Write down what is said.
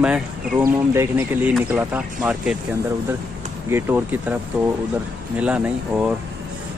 मैं रूम वूम देखने के लिए निकला था मार्केट के अंदर, उधर गेट और की तरफ, तो उधर मिला नहीं। और